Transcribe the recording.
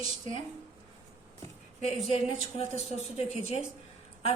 Pişti. Ve üzerine çikolata sosu dökeceğiz.